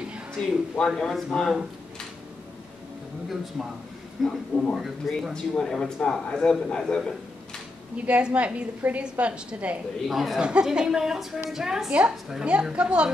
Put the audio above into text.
2, 1, everyone smile. Give them a good smile. One more. 3, 2, 1, everyone smile. Eyes open, eyes open. You guys might be the prettiest bunch today. There you go. Awesome. Did anybody else wear a dress? Yep, yep, a couple of them.